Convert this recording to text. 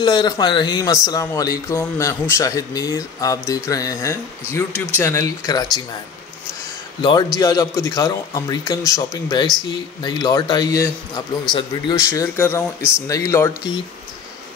बिस्मिल्लाहिर्रहमानिर्रहीम, अस्सलाम वालेकुम। मैं हूं शाहिद मीर, आप देख रहे हैं YouTube channel Karachi man. Lot जी आज आपको दिखा रहा हूं American shopping bags की नई लॉट आई है। आप लोगों के साथ वीडियो शेयर कर रहा हूं इस नई लॉट की।